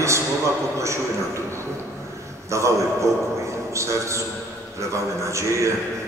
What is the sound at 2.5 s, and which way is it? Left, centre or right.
Speech, right.